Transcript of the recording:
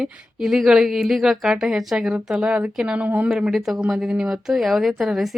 ಇಲಿಗಳ ಕಾಟ ಹೆಚ್ಚಾಗಿರುತ್ತಲ್ಲ, ಅದಕ್ಕೆ ನಾನು ಹೋಮ್ ರೆಮಿಡಿ ತೊಗೊಂಬಂದಿದ್ದೀನಿ ಇವತ್ತು. ಯಾವುದೇ ಥರ ರೆಸಿಪಿ.